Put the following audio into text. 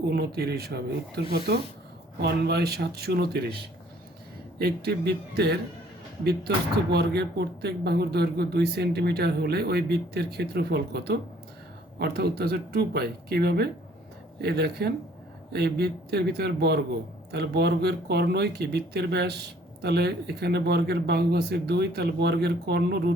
29 হবে। উত্তর কত? 1/729। একটি বৃত্তের বৃত্তস্থ বর্গের প্রত্যেক বাহুর দৈর্ঘ্য 2 সেন্টিমিটার হলে ওই বৃত্তের ক্ষেত্রফল কত? অর্থাৎ উত্তর হচ্ছে 2 পাই। কীভাবে? এই দেখেন, এই বৃত্তের ভিতর বর্গ, তাহলে বর্গের কর্ণই কি বৃত্তের ব্যাস। তাহলে এখানে বর্গের বাহু আছে 2, তাহলে বর্গের কর্ণ রুট।